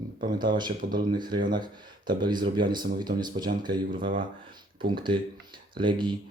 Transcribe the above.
Pamiętała się po dolnych rejonach tabeli, zrobiła niesamowitą niespodziankę i urwała punkty Legii.